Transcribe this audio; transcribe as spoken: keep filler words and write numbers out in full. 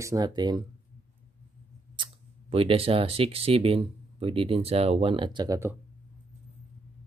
Natin, pwede sa six, seven, pwede din sa one at saka two.